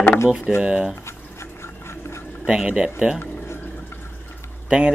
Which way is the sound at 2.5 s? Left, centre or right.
Centre.